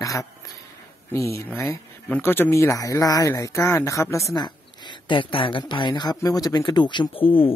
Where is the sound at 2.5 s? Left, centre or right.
Left.